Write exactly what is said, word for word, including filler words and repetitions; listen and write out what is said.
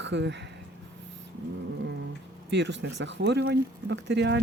Вірусних захворювань бактеріальних.